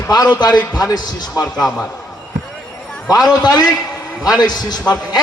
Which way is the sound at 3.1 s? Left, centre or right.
Left.